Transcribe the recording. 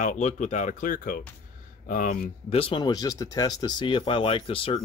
How it looked without a clear coat. This one was just a test to see if I liked a certain